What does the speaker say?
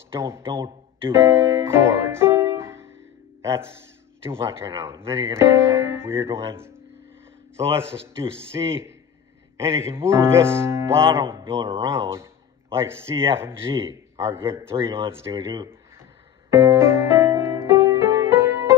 Don't do chords. That's too much right now. And then you're gonna get the weird ones. So let's just do C, and you can move this bottom note around like C, F, and G are good three ones to do.